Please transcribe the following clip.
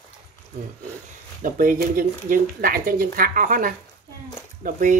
ដល់ពេលយើងដាក់អញ្ចឹងយើងថាអស់ណា ដល់ពេល។